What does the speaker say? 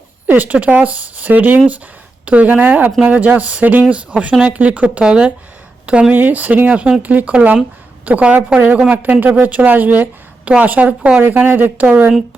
Status, settings. তো এখানে আপনাকে জাস্ট সেটিংস অপশনে ক্লিক করতে হবে। তো আমি সেটিং অপশনে ক্লিক করলাম। তো করার পর এরকম একটা ইন্টারফেস চলে আসবে। তো আসার পর এখানে দেখতে পারবেন।